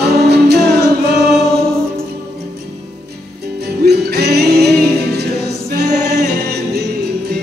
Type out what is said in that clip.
Thunderbolt with angels standing.